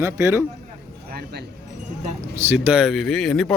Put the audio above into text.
నా పేరు సిద్ధ. ఇవి ఎన్ని?